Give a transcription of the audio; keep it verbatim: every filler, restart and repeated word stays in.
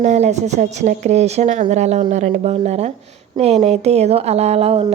లెసెస్ వచ్చిన క్రియేషన్. అందరూ ఎలా ఉన్నారండి? బాగున్నారా? నేనైతే ఏదో అలా అలా ఉన్నా.